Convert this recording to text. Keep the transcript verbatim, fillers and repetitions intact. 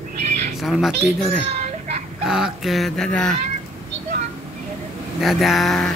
Selamat tidur ya. Oke, dadah. Dadah.